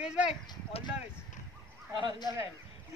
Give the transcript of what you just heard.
Bhai, all the best. All the best.